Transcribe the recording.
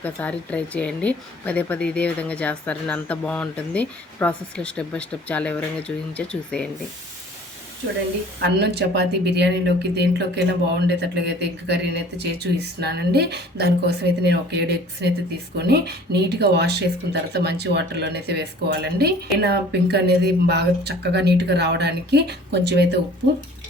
ఒకసారి ట్రై చేయండి. పదే పదే ఇదే విధంగా చేస్తారని అంత బాగుంటుంది. ప్రాసెస్లో step by step చాలా వివరంగా చూపించే చూసేయండి. చూడండి, అన్నం, చపాతీ, బిర్యానీలోకి దేంట్లోకైనా బాగుండేటట్లుగా అయితే ఎగ్ కర్రీని అయితే చేసి చూపిస్తున్నానండి. దానికోసం అయితే నేను ఒక 7 ఎగ్స్ని అయితే తీసుకొని నీట్గా వాష్ చేసుకున్న తర్వాత మంచి వాటర్లోనైతే వేసుకోవాలండి. పైన పింక్ అనేది బాగా చక్కగా నీట్గా రావడానికి కొంచెం అయితే ఉప్పు,